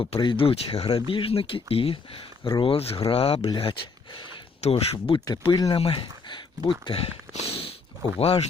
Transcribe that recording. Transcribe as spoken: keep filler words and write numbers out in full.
Прийдуть грабіжники і розграблять. Тож будьте пильними, будьте уважними.